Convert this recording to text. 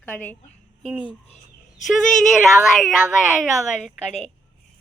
করে ইনি, শুধু ইনি রবার রবার আর রবার করে।